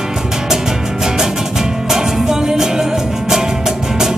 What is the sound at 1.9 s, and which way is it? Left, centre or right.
Music, centre.